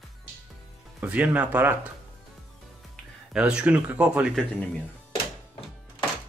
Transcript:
Vjen me aparat. Edhe që nuk e ka kvalitetin e mirë.